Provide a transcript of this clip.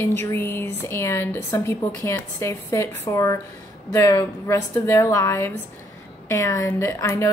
Injuries, and some people can't stay fit for the rest of their lives. And I